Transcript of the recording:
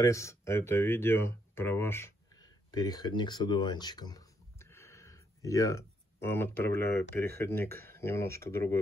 Это видео про ваш переходник с одуванчиком. Я вам отправляю переходник немножко другой.